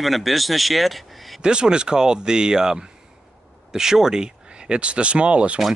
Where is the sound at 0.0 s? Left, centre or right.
Centre.